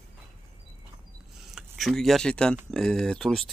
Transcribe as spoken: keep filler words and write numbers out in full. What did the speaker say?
Çünkü gerçekten e, turistik.